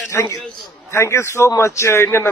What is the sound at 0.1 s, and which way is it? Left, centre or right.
A man's voice, left.